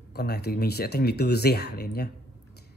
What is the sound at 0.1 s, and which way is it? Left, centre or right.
Speech, left.